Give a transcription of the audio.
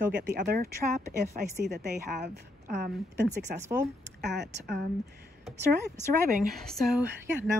Go get the other trap if I see that they have been successful at surviving. So yeah, now.